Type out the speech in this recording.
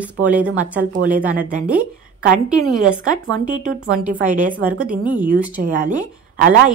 పోలేదు, మచ్చలు పోలేదు అనద్దండి. కంటిన్యూయస్గా 20 to 25 days వరకు దీన్ని యూజ్ చేయాలి. అలా.